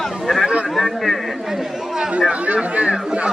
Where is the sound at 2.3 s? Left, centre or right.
Right.